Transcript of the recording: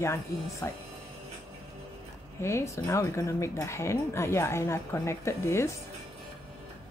Yarn inside. Okay, so now we're going to make the hand. Yeah, and I've connected this.